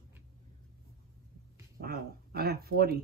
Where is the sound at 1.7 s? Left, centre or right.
Right.